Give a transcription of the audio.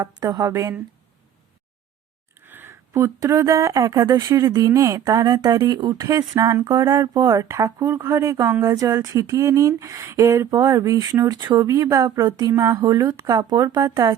প্রাপ্ত হবেন। পুত্রদা একাদশীর দিনে তাড়াতাড়ি উঠে স্নান করার পর ঠাকুর ঘরে গঙ্গাজল ছিটিয়ে নিন। এরপর বিষ্ণুর ছবি বা প্রতিমা হলুদ কাপড় পাতা।